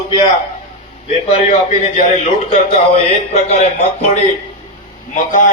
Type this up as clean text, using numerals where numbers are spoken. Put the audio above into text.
રૂપિયા વેપારીઓ આપીને જ્યારે લૂંટ કરતા હોય, એ જ પ્રકારે મગફળી, મકાઈ.